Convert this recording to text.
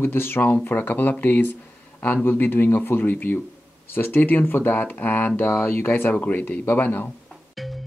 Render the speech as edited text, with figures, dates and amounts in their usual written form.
With this ROM for a couple of days and we'll be doing a full review. So stay tuned for that, and you guys have a great day. Bye bye now.